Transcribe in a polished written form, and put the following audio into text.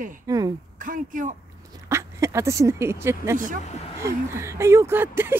うん。環境。あ、私の一緒。一緒。あ、よかった。よかった。